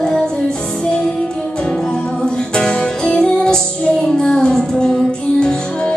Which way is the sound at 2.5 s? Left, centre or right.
Centre.